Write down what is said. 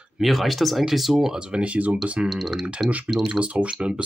Mir reicht das eigentlich so, also wenn ich hier so ein bisschen Nintendo-Spiele und sowas drauf spiele, ein bisschen.